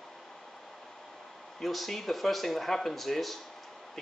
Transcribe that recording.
You'll see the first thing that happens is,